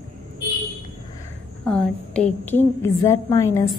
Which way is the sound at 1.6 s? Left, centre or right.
Centre.